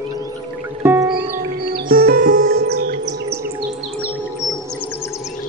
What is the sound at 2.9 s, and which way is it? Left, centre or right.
Bird, right.